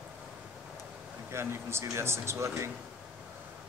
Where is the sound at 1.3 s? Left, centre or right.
Right.